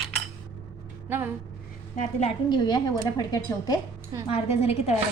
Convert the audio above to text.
ना मम्मी? आता लाटून घेऊया. हे ओल्या फडक्यात ठेवते, मग अर्धे झाले की तळायला.